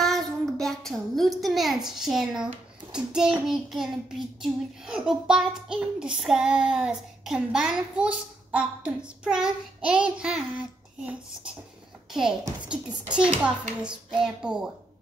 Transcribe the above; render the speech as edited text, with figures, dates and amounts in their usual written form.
Guys, welcome back to Loot the Man's channel. Today we're gonna be doing Robots in Disguise, Combiner Force, Optimus Prime, and High Test. Okay, let's get this tape off of this bad boy.